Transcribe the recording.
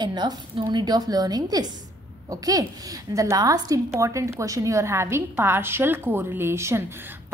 Enough, no need of learning this. Okay, and the last important question you are having, partial correlation.